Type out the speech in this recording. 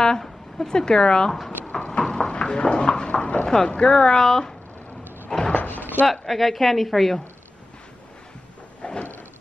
That's a girl. Good girl. Look, I got candy for you.